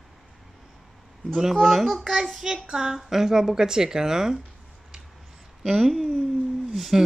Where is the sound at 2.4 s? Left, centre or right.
Centre.